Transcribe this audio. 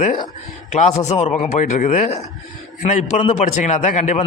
கிளாஸஸும் ஒரு பக்கம் போயிட்டுருக்குது. ஏன்னா இப்போ இருந்து படிச்சிங்கன்னா தான் கண்டிப்பாக.